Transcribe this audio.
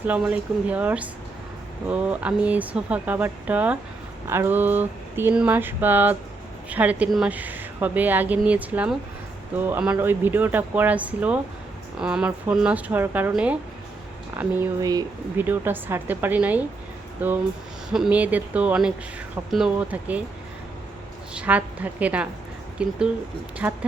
আসসালামু আলাইকুম ভিউয়ার্স। তো আমি এই সোফা কাভারটা আরও 3 মাস বা 3.5 মাস হবে আগে নিয়েছিলাম। তো আমার ওই ভিডিওটা করা ছিল, আমার ফোন নষ্ট হওয়ার কারণে আমি ওই ভিডিওটা ছাড়তে পারি নাই। তো মেয়েদের তো অনেক স্বপ্ন থাকে, স্বাদ থাকে না, কিন্তু স্বাদ।